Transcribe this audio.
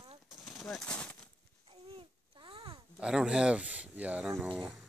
What? I don't have, yeah, I don't know.